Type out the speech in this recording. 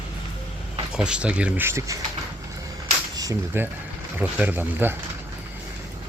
Koç'ta girmiştik. Şimdi de Rotterdam'da.